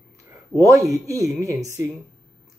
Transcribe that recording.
我以意念心。